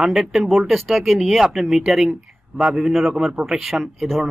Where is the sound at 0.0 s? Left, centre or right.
Centre.